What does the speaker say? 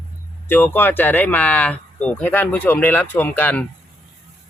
โจก็จะได้มาปลูกให้ท่านผู้ชมได้รับชมกัน